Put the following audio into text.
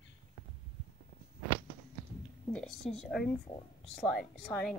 This is Odinforce sliding.